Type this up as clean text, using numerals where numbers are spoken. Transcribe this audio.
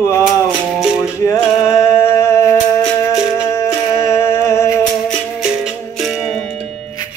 Hoje é.